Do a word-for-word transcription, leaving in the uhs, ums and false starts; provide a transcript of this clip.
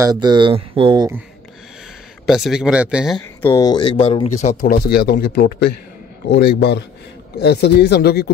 शायद वो पैसिफिक में रहते हैं, तो एक बार उनके साथ थोड़ा सा गया था उनके प्लॉट पे। और एक बार ऐसा यही समझो कि।